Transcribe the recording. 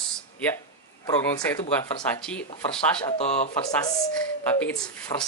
Ya, pronounce itu bukan Versace, Versace atau Versace, tapi it's